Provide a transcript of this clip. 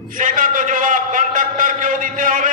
সেটা তো জবাব কন্ট্রাক্টরকেও দিতে হবে।